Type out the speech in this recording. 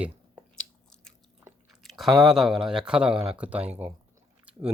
강하다거나 약하다거나 그것도 아니고.